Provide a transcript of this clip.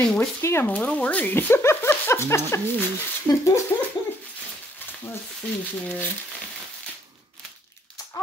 Whiskey, I'm a little worried. Not me. Let's see here.